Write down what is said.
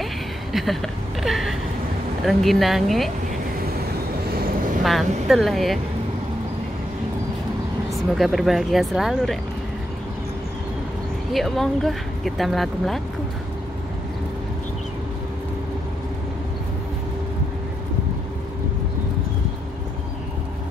Rengginange mantul lah ya. Semoga berbahagia selalu, Rek. Yuk monggo kita mlaku-mlaku.